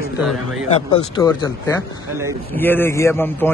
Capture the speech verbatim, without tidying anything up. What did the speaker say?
Apple store चलते हैं। ये देखिए अब हम पहुंच।